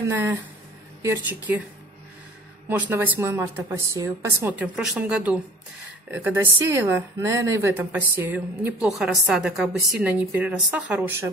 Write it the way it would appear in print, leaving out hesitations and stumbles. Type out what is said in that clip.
Наверное, перчики, может, на 8 марта посею. Посмотрим. В прошлом году, когда сеяла, наверное, и в этом посею. Неплохо рассада, как бы сильно не переросла, хорошая.